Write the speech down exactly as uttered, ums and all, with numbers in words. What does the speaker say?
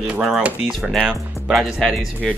Just run around with these for now, but I just had these here.